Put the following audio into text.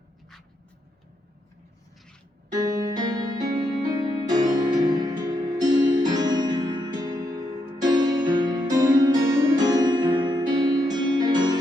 (no speech)